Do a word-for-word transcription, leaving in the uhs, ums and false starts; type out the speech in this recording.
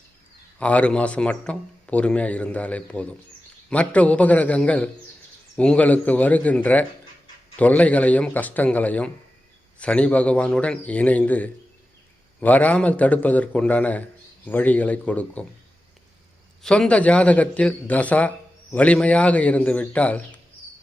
ஆறு மாதம் மட்டும் பொறுமையாக இருந்தாலே போதும். மற்ற உபகிரகங்கள் உங்களுக்கு வருகின்ற தொல்லைகளையும் கஷ்டங்களையும் சனி பகவானுடன் இணைந்து வராமல் தடுப்பதற்குண்டான வழிகளை கொடுக்கும். சொந்த ஜாதகத்தில் தசா வலிமையாக இருந்துவிட்டால்.